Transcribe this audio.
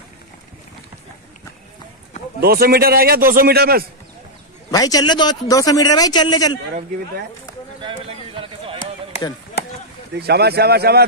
200 metre रह गया, 200 metre बस। भाई चल लो, 200 मीटर भाई, चल ले चल। चल। शाबाश शाबाश शाबाश।